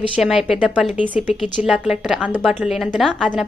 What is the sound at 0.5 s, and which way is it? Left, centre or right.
Speech, centre.